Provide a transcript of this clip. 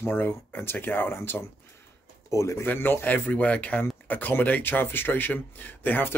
Tomorrow and take it out on Anton or Libby. They're not everywhere can accommodate child frustration. They have to.